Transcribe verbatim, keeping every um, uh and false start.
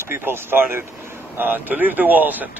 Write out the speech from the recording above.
People started uh, to leave the walls and.